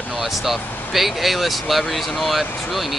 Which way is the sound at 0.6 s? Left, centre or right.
Left.